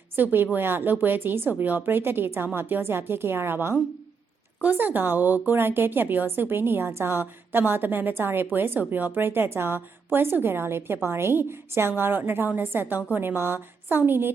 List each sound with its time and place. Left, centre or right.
0.2 s a woman's voice: right